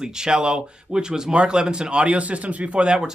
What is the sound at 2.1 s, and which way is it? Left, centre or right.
Speech, right.